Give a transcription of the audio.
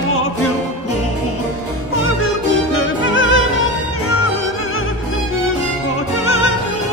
Virtù, ma virtù che me non tiene,